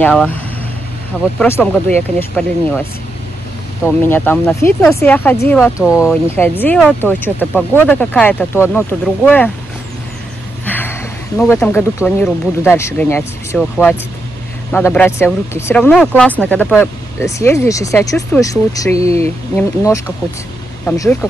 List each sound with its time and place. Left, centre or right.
0.0 s speech: centre
1.4 s speech: centre
3.8 s speech: centre
10.6 s a sound: centre
12.0 s speech: centre
18.9 s speech: centre
19.5 s speech: centre